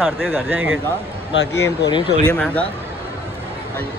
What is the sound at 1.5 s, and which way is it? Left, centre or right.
Speech, centre.